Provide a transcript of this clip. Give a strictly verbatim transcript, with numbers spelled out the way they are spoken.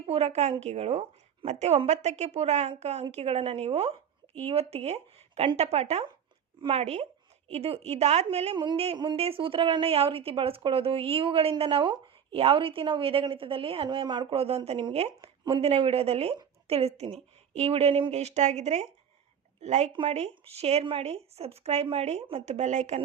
ಪೂರಕ ಅಂಕಿಗಳು ಮತ್ತು ಒಂಬತ್ತಕ್ಕೆ ಪೂರಕ ಅಂಕಿಗಳನ್ನು ನೀವು ಇವತ್ತಿಗೆ ಕಂಠಪಾಠ ಮಾಡಿ. ಇದು ಇದಾದಮೇಲೆ ಮುಂದೆ ಮುಂದೆ ಸೂತ್ರಗಳನ್ನು ಯಾವ ರೀತಿ ಬಳಸ್ಕೊಳ್ಳೋದು, ಇವುಗಳಿಂದ ನಾವು ಯಾವ ರೀತಿ ನಾವು ವೇದಗಣಿತದಲ್ಲಿ ಅನ್ವಯ ಮಾಡ್ಕೊಳ್ಳೋದು ಅಂತ ನಿಮಗೆ ಮುಂದಿನ ವಿಡಿಯೋದಲ್ಲಿ ತಿಳಿಸ್ತೀನಿ. ಈ ವಿಡಿಯೋ ನಿಮಗೆ ಇಷ್ಟ ಆಗಿದ್ದರೆ ಲೈಕ್ ಮಾಡಿ, ಶೇರ್ ಮಾಡಿ, ಸಬ್ಸ್ಕ್ರೈಬ್ ಮಾಡಿ ಮತ್ತು ಬೆಲ್ ಐಕನ್.